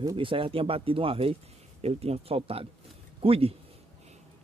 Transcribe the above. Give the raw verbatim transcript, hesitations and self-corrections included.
Viu? Isso aí já tinha batido uma vez, ele tinha soltado. Cuide!